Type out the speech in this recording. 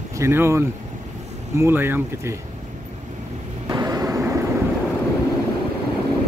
Canyon Mulayam kiti.